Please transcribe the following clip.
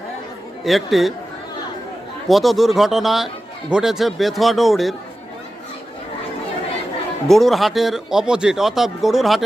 একটি পথ দুর্ঘটনা ঘটেছে বেথুয়াডহরির গরুর হাটের অপোজিট, অর্থাৎ গরুর হাটের।